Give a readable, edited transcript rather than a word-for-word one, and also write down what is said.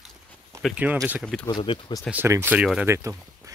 Per chi non avesse capito cosa ha detto quest'essere inferiore, ha detto: